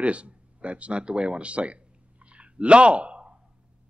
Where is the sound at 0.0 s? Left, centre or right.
Right.